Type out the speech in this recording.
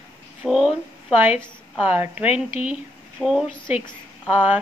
4 fives are 20, 4 6 are